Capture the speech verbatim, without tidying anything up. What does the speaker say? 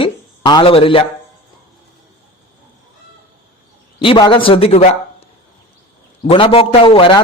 ആള് വരില്ല. ഈ ഭാഗം ശ്രദ്ധിക്കുക. ഗുണഭോക്താവ് വരാ.